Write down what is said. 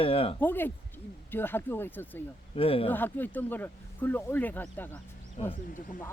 거기에 저 학교가 있었어요. 예. 그 학교 있던 거를 글로 올려갔다가 거기서 이제 그만.